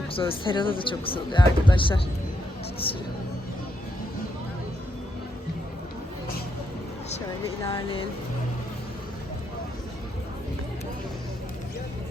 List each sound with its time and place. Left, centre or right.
0.1 s speech: centre
7.6 s speech: centre